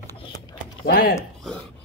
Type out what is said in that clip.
Quiet.